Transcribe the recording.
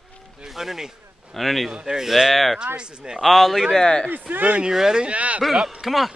Underneath. Underneath. There he is. There. Twist his neck. Oh, look at that. Boone, you ready? Yeah. Boone, come on.